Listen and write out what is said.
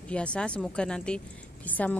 Biasa, semoga nanti bisa.